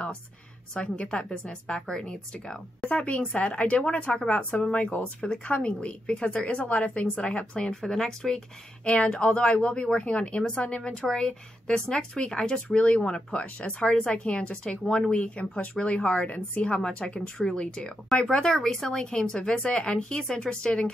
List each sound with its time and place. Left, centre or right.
0.7 s a woman's voice: centre
8.8 s a woman's voice: left